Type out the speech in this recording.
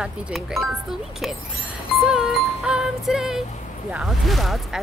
Be doing great. It's the weekend. So today we are out and about.